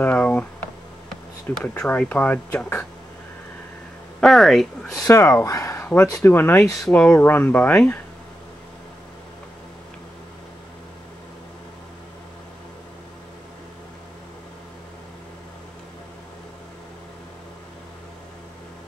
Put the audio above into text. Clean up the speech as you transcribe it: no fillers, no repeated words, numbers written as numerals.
So, stupid tripod junk. Alright, so let's do a nice slow run by.